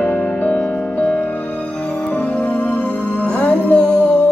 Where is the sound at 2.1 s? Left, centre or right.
Left.